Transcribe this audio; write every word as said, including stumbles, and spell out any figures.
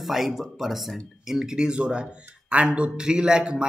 Five percent increase हो रहा है। एंड दो थ्री लाख।